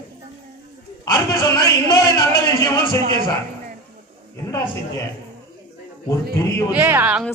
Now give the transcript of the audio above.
அடுத்து சொன்னா இன்னொரு நல்ல விஷயமும் செஞ்சேன் சார். என்னடா செஞ்ச? ஒரு பெரிய அங்க.